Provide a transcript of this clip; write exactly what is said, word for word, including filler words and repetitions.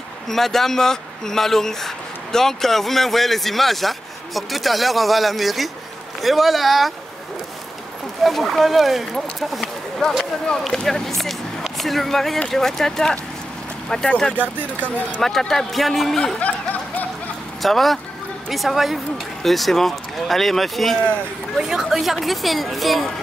Madame Malonga. Donc, euh, vous m'envoyez les images. Hein? Donc, tout à l'heure, on va à la mairie. Et voilà. Aujourd'hui, c'est le mariage de ma tata. Ma tata, Faut regarder le caméra. Ma tata bien aimée. Ça va? Oui, ça va et vous? Oui, c'est bon. Allez, ma fille. Aujourd'hui, c'est.